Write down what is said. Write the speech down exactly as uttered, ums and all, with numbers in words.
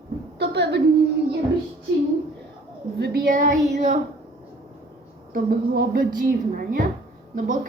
To pewnie byście wybierali, no, to by byłoby dziwne, nie? No bo